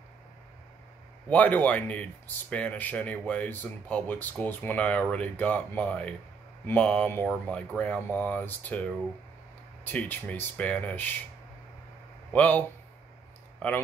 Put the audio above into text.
Why do I need Spanish anyways in public schools when I already got my mom or my grandmas to teach me Spanish? Well, I don't.